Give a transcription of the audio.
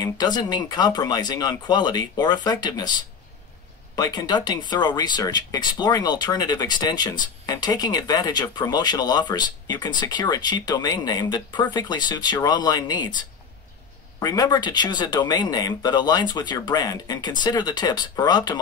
Doesn't mean compromising on quality or effectiveness. By conducting thorough research, exploring alternative extensions, and taking advantage of promotional offers, you can secure a cheap domain name that perfectly suits your online needs. Remember to choose a domain name that aligns with your brand and consider the tips for optimizing.